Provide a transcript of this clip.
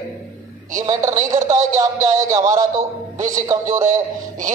ये मैटर नहीं करता है कि आप क्या है कि हमारा तो बेसिक कमजोर है। ये।